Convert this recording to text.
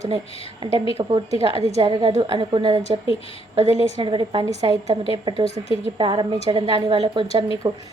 అంటే మీకు పూర్తిగా అది జరగదు అనుకున్నదని చెప్పి వదిలేసినటువంటి పని సైతం రేపటి రోజున తిరిగి ప్రారంభించడం, దానివల్ల కొంచెం మీకు.